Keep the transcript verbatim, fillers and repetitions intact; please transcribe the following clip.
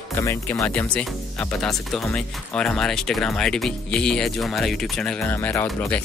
Comment के माध्यम से आप बता सकते हो हमें। और हमारा इंस्टाग्राम आईडी भी यही है जो हमारा यूट्यूब चैनल का नाम है रावत ब्लॉग।